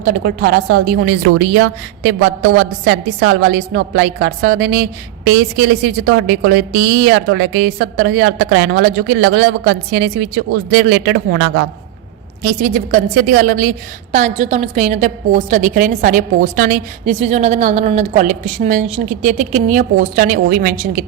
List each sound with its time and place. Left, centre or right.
0.0 s a woman's voice: right
12.4 s a woman's voice: right